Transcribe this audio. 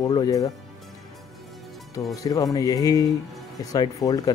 Fold हो जाएगा। तो सिर्फ हमने यही इस साइड फोल्ड कर।